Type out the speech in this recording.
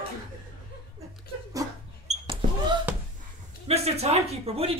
Mr. Timekeeper, what did